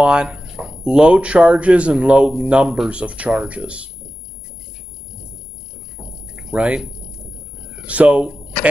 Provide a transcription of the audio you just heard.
Want low charges and low numbers of charges, right? So